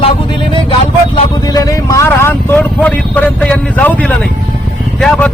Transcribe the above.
लागू दिली नाही, गालबोट लागू दिले नाही, मारहाण, तोडफोड इथपर्यंत यांनी जाऊ दिलं नाही. त्याबद्दल.